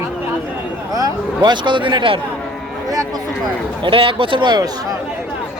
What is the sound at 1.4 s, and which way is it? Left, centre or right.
Speech, right.